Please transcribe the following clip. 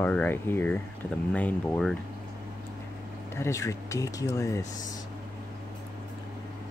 Right here to the main board. That is ridiculous.